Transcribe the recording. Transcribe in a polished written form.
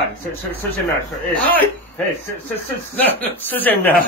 Such a nice. Hey, such a.